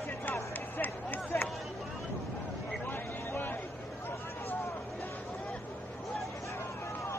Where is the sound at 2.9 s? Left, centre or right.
Left.